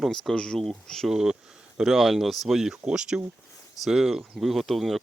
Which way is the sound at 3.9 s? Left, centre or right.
Centre.